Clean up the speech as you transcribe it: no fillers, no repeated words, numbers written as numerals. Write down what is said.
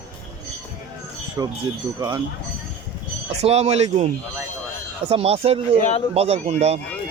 সবজির দোকান। আসসালামু আলাইকুম। আচ্ছা, মাছের বাজার কোনটা?